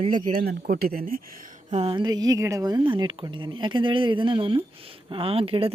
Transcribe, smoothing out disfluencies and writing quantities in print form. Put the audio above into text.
ಒಳ್ಳೆ ಗಿಡ ನಾನು ಕೊಟ್ಟಿದ್ದೇನೆ. ಅಂದರೆ ಈ ಗಿಡವನ್ನು ನಾನು ಇಟ್ಕೊಂಡಿದ್ದೇನೆ. ಯಾಕೆಂತ ಹೇಳಿದರೆ ಇದನ್ನು ನಾನು ಆ ಗಿಡದ.